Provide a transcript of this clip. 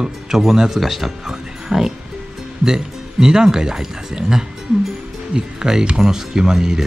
ちょぼのやつが下側で。はい。で、2段階で入ったんですよね。1回この隙間に入れ